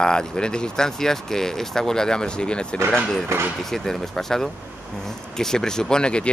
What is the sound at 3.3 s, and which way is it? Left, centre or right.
Speech, right.